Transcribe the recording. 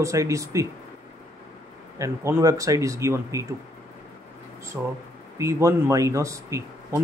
Side is P and convex side is given P2. So P1 minus P.